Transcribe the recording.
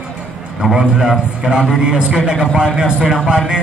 No ball करा दे दी square leg umpire ने, square umpire ने।